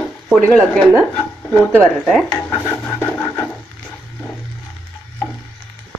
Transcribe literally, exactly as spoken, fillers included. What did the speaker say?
പൊടികളൊക്കെ ഒന്ന് മൂത്ത് വരട്ടെ.